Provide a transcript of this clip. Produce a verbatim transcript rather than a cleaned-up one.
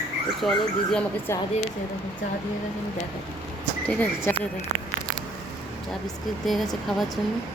তো চলো, দিদি আমাকে চা দিয়ে গেছে, দেখো চা দিয়ে গেছে, আমি দেখাই, ঠিক আছে? চা দেখো, চা বিস্কিট দিয়ে গেছে খাবার জন্য।